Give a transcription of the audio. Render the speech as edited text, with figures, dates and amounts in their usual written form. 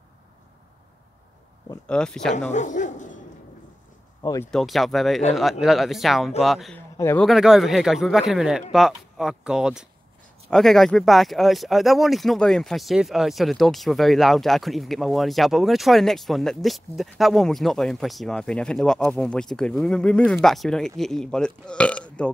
What on earth is that noise? Oh, these dogs out there, they don't like the sound, but... Okay, we're going to go over here, guys. We'll be back in a minute, but... Oh, God. Okay, guys, we're back. That one is not very impressive. So the dogs were very loud. I couldn't even get my words out. But we're going to try the next one. That one was not very impressive, in my opinion. I think the other one was the good. We're moving back so we don't get eaten by the dog.